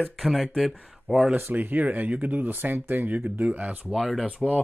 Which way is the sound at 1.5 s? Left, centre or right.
Right.